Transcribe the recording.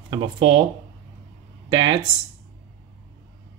Number 4, that's.